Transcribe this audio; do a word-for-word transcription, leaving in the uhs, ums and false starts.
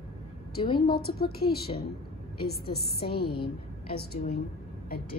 Doing multiplication is the same as doing addition.